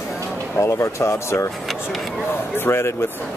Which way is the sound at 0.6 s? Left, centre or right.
Left.